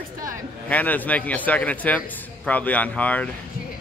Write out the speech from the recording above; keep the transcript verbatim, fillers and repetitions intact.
Hannah is making a second attempt, probably on hard.